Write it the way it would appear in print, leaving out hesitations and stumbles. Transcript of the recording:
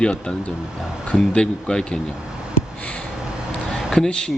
되었다는 점이다. 근대 국가의 개념. 그는.